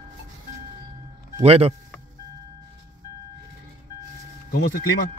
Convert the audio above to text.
Weather. ¿Cómo está el clima?